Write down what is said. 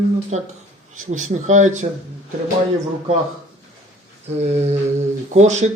Ну, так усміхається, тримає в руках кошик.